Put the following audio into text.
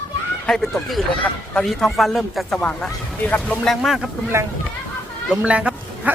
ให้ไปตกที่อื่นเลยนะครับ ตอนนี้ท้องฟ้าเริ่มจะสว่างแล้วนี่ครับลมแรงมากครับลมแรง ลมแรงครับ